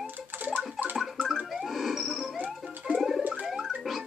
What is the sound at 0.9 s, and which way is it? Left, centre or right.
Gargling, centre.